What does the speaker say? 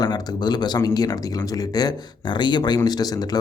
நடத்துக்கு பதில் பேசாமல் இங்கேயே நடத்திக்கலாம்னு சொல்லிட்டு நிறைய பிரைம் மினிஸ்டர்ஸ் இந்த இடத்துல.